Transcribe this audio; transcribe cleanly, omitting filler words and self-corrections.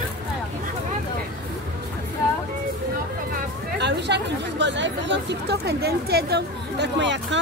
I wish I could just go live on TikTok and then tell them that my account.